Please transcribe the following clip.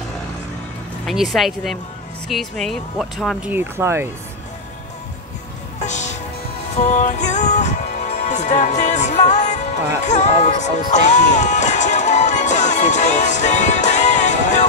And you say to them, excuse me, what time do you close? For you is that this life All right, well, I will stand here.